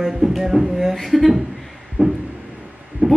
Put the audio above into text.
Meron kuya.